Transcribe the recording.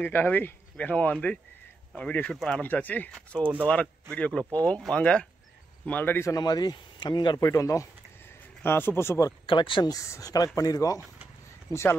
இதுக்காகவே வேகமாக வந்து நம்ம வீடியோ ஷூட் பண்ண ஆரம்பிச்சாச்சு. ஸோ இந்த வார வீடியோக்குள்ளே போவோம் வாங்க. நம்ம ஆல்ரெடி சொன்ன மாதிரி அமீன்காடு போயிட்டு வந்தோம். Super super collections collect பண்ணியிருக்கோம். இன்ஷா.